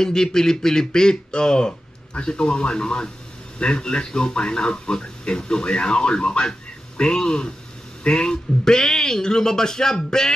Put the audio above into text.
Hindi pilipilipit. Oh. Kasi kawawa naman. Let's go find out what I can do. Kaya nga ako lumabas. Bang! Bang! Bang! Lumabas siya. Bang!